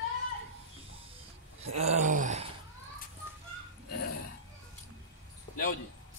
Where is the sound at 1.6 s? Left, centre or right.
Centre.